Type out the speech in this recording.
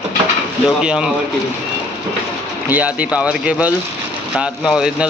जो कि हम ये आती पावर केबल, साथ में ओरिजिनल।